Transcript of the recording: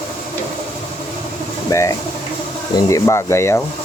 Be, hindi bagay, aw.